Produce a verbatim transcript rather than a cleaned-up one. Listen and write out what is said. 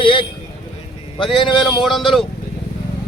ఏక్ పదిహేను వేల మూడు వందలు.